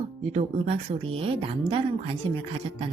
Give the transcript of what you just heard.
유독 음악 소리에 남다른 관심을 가졌다는.